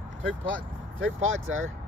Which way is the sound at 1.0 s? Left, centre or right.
Right.